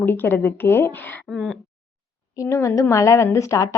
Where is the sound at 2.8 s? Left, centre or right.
Left.